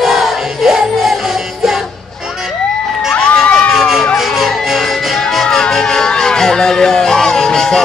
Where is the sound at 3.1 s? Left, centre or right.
Left.